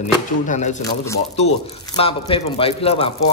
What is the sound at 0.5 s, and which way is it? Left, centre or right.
Speech, left.